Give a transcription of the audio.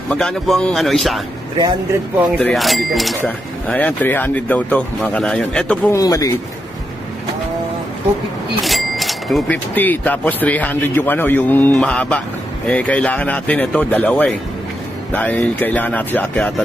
Magkano po ang ano isa? 300 po ang isa. 300 po isa. Ayan, 300 daw to, mga kanayon. Ito pong maliit. 250. 250, tapos 300 yung ano, yung mahaba. Eh, kailangan natin ito, dalawa eh. Dahil kailangan natin sa akyatan.